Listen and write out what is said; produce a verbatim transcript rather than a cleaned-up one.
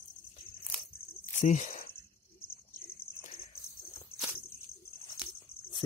See?